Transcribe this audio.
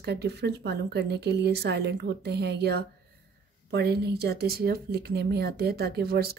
का डिफरेंस मालूम करने के लिए साइलेंट होते हैं या पढ़े नहीं जाते, सिर्फ लिखने में आते हैं, ताकि वर्ड्स।